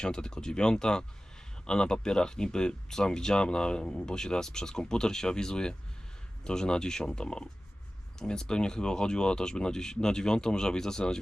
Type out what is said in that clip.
Tylko dziewiąta, a na papierach niby, co tam widziałem, bo się teraz przez komputer się awizuje, to że na 10 mam. Więc pewnie chyba chodziło o to, żeby na dziewiątą, że awizacja na